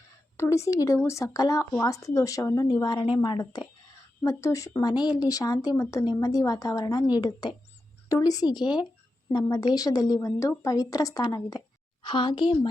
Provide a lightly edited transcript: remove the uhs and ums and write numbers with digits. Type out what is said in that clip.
ತುಳಸಿ ಗಿಡವು ಸಕಲ ವಾಸ್ತುದೋಷವನ್ನು ನಿವಾರಣೆ ಮಾಡುತ್ತೆ ಮತ್ತು ಮನೆಯಲ್ಲಿ ಶಾಂತಿ ಮತ್ತು ನೆಮ್ಮದಿ ವಾತಾವರಣ ನೀಡುತ್ತೆ. ತುಳಸಿಗೆ ನಮ್ಮ ದೇಶದಲ್ಲಿ ಒಂದು ಪವಿತ್ರ ಸ್ಥಾನವಿದೆ. ಹಾಗೆ.